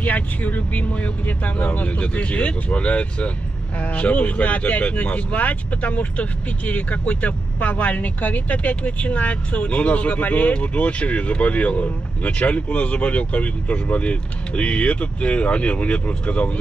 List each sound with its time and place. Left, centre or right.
0.0 s speech: left